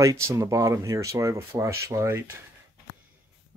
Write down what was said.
Lights on the bottom here, so I have a flashlight.